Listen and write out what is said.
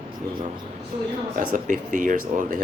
As a 50 years old.